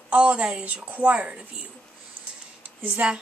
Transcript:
All that is required of you is that.